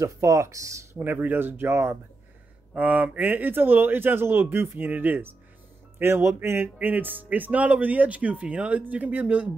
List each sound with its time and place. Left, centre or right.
0.0 s speech: right
0.9 s speech: right
2.7 s speech: centre